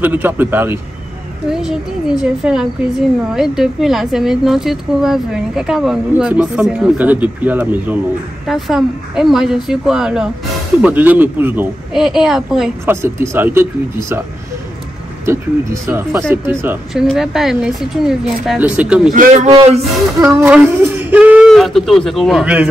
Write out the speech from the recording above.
Que tu as préparé. Oui, je t'ai dit, j'ai fait la cuisine, non. Et depuis là, c'est maintenant tu trouves à venir. Quelqu'un va nous C'est ma femme qui me gardait depuis à la maison, non. Ta femme. Et moi, je suis quoi alors? Tu es ma deuxième épouse, non? Et après? Faut accepter ça. Je t'ai toujours dit ça. Je t'ai toujours dit ça. Faut accepter ça. Je ne vais pas aimer si tu ne viens pas. Les 50 000. Les boss, les boss. Ah, Toto, c'est comment?